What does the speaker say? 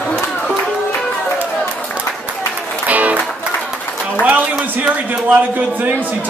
Now, while he was here, he did a lot of good things. He